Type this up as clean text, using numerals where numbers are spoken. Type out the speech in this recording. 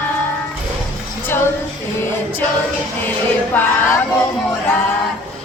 চলতে চলতে পাবো মোরা।